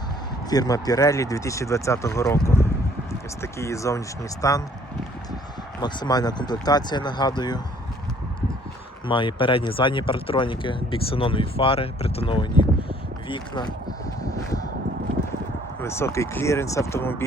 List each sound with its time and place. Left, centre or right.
0.5 s speech: centre
5.8 s speech: centre
9.0 s speech: centre
14.2 s a sound: centre
15.8 s speech: centre